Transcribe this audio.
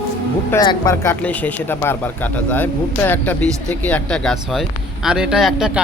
ভুট্টা একবার কাটলে সেটা বারবার কাটা যায়। ভুট্টা একটা বীজ থেকে একটা গাছ হয়, আর এটা একটা।